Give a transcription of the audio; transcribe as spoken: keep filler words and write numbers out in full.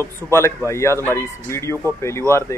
पशुपालक भाई आज हमारी इस वीडियो को पहली बार देख।